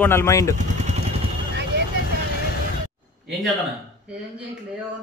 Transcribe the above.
ఉండాలి మైండ్. ఏం చేస్తాను? ఏం చేయట్లేదు.